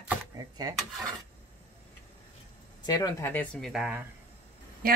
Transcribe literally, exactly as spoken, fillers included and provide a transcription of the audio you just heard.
이렇게 재료는 다 됐습니다.